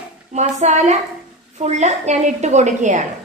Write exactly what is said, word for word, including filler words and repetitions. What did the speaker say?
Masala full ഞാൻ ഇട്ട് കൊടുക്കുകയാണ്.